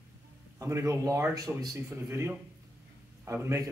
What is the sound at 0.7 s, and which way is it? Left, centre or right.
Speech, right.